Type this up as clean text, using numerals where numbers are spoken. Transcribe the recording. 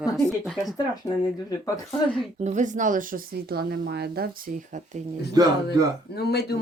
Печка страшно, не дуже показує. Ну ви знали, що світла немає, да, в цій хатині? Да. Ну, ми думали,